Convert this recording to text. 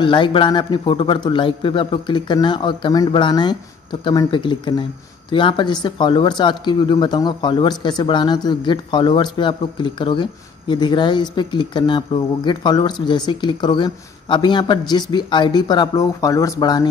Like बढ़ाना है अपनी फ़ोटो पर तो लाइक पे भी आप लोग क्लिक करना है और कमेंट बढ़ाना है तो कमेंट पे क्लिक करना है। तो यहाँ पर जैसे फॉलोअर्स आज की वीडियो में बताऊंगा फॉलोअर्स कैसे बढ़ाना है, तो गेट फॉलोअर्स पे आप लोग क्लिक करोगे, ये दिख रहा है, इस पर क्लिक करना है आप लोगों को। गेट फॉलोअर्स जैसे ही क्लिक करोगे, अभी यहाँ पर जिस भी आईडी पर आप लोगों को फॉलोअर्स बढ़ाने।